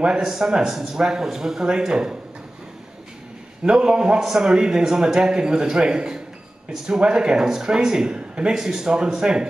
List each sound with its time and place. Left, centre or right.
0.0 s speech: centre
3.6 s speech: centre